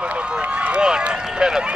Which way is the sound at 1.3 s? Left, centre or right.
Centre.